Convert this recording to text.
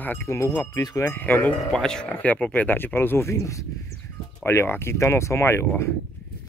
Aqui o novo aprisco, né? É o novo pátio aqui da propriedade para os ovinos. Olha, ó, aqui tem uma noção maior, ó.